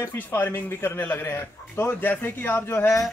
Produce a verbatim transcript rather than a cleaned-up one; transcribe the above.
Fish farming भी करने लग रहे हैं। तो जैसे कि आप जो है।